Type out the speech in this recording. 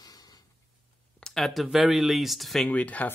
At the very least thing we'd have